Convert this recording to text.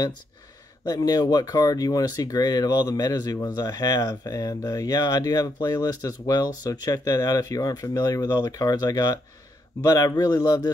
Let me know what card you want to see graded of all the MetaZoo ones I have. And yeah, I do have a playlist as well, so check that out if you aren't familiar with all the cards I got. But I really love this.